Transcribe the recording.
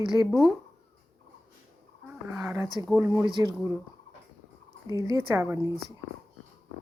লেবু আর আছে গোলমরিচের গুঁড়ো, এই দিয়ে চা বানিয়েছি।